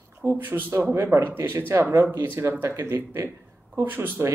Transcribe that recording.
খুব সুস্থভাবে বাড়িতে এসেছে। আমরাও গিয়েছিলাম তাকে দেখতে, খুব সুস্থ।